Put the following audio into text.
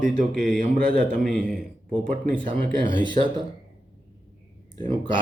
દીધો કે યમરાજા, તમે પોપટની સામે ક્યાંય હસ્યા હતા? તેનું